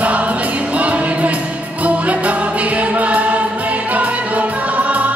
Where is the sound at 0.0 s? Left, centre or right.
Right.